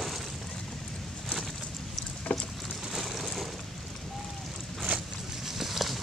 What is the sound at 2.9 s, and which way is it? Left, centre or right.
Vehicle, centre.